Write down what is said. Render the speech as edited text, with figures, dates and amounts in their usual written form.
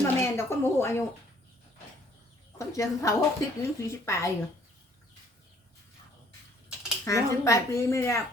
บ่แม่นดอกคนบ่ฮู้อายุ คนเสียเขา60นี่40ปลายอยู่50ปลายปีไม่แล้ว